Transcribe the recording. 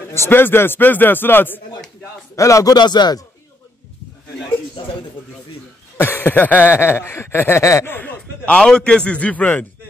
Space there, so that Ella, go that side. Our own case is different.